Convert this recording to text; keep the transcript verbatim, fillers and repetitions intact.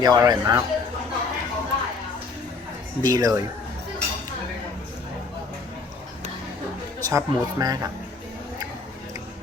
ดียวอร่อยมาก ดีเลย ชอบมูสมากอ่ะ